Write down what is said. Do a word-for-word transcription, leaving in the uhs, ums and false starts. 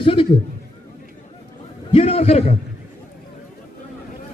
Tashladi-ku. Yana orqaroqqa.